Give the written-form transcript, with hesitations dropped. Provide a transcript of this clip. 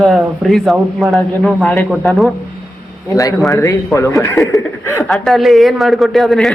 Freeze out ಮಾಡಾಕೇನು ಮಾಡಿ ಕೊಟ್ಟನು. Like ಮಾಡ್ರಿ, ಫಾಲೋ ಮಾಡಿ. ಅಟ್ಟಲ್ಲಿ ಏನ್ ಮಾಡಿಕೊಟ್ಟಿ ಅದನ್ನ.